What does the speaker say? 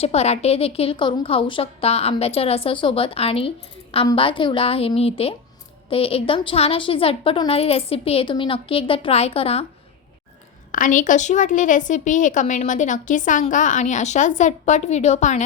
पराठे देखील करून खाऊ शकता आंब्याच्या रसासोबत. आणि आंबा ठेवला आहे मी इथे. ते एकदम छान अशी झटपट होणारी रेसिपी आहे, तुम्ही नक्की एकदा ट्राय करा. आणि कशी वाटली रेसिपी हे कमेंटमध्ये नक्की सांगा. आणि अशाच झटपट व्हिडिओ पाहण्या.